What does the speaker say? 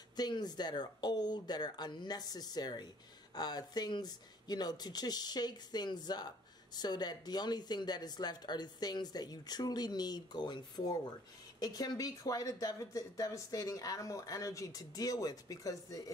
Things that are old, that are unnecessary. Things, you know, to just shake things up so that the only thing that is left are the things that you truly need going forward. It can be quite a devastating animal energy to deal with because